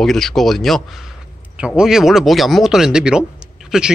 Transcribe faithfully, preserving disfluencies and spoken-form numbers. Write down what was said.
먹이를 줄 거거든요. 자, 어, 얘 원래 먹이 안 먹었던 애인데, mealworm? 갑자기.